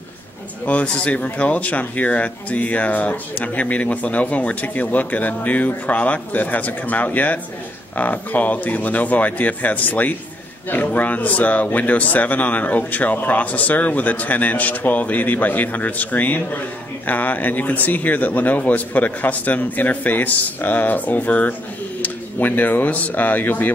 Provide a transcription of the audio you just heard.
Hello, this is Abram Pilch. I'm here meeting with Lenovo, and we're taking a look at a new product that hasn't come out yet, called the Lenovo IdeaPad Slate. It runs Windows 7 on an Oak Trail processor with a 10-inch 1280 by 800 screen. And you can see here that Lenovo has put a custom interface over Windows. You'll be